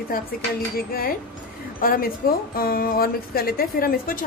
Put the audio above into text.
हिसाब से कर लीजिएगा ऐड। और हम इसको और मिक्स कर लेते हैं। फिर हम इसको।